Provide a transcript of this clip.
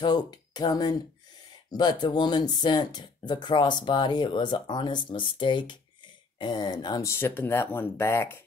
Tote coming, but the woman sent the crossbody. It was an honest mistake, and I'm shipping that one back.